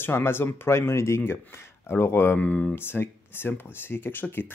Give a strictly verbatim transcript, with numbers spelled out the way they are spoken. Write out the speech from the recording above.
Amazon Prime Reading. Alors, euh, c'est quelque chose qui est